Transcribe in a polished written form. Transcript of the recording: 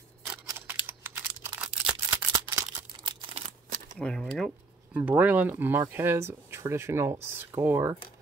There we go. Brailyn Marquez, traditional score.